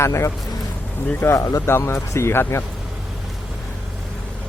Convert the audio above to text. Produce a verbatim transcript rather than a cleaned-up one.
านนะครับ นี่ก็รถดำมาสี่คันครับ